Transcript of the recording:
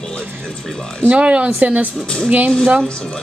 You know what I don't understand this game, though?